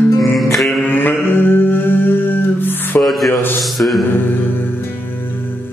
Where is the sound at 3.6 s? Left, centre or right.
Centre.